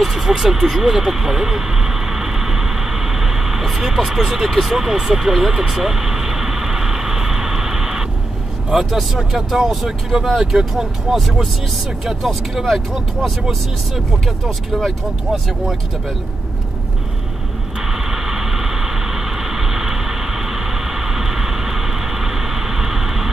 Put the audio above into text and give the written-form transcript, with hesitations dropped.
Qui fonctionne toujours, il n'y a pas de problème. On finit par se poser des questions quand on ne sent plus rien comme ça. Attention, 14 km 33 06, 14 km 33 06 pour 14 km 33 01 qui t'appelle.